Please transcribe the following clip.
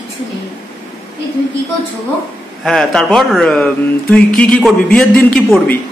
কিছু নেই। এই তুমি কি করছো গো? হ্যাঁ, তারপর তুই কি কি করবি বিয়ের দিন, কি পরবি?